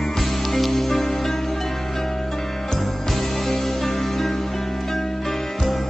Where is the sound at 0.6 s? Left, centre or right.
Centre.